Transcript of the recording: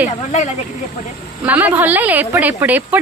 ଭଲ ଲାଗିଲା ଦେଖିକି ଏପଟେ। ମାମା, ଭଲ ଲାଗିଲା ଏପଟେ, ଏପଟେ, ଏପଟେ।